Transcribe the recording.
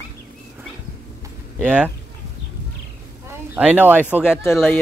Yeah. I know, I forgot to let you.